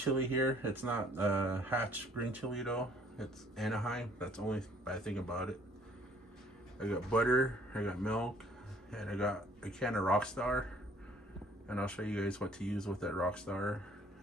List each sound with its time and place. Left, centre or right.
0.0 s speech: centre
6.8 s speech: centre
11.6 s speech: centre